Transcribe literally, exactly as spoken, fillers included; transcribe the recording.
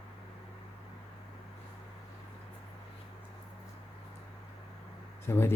สวัสดี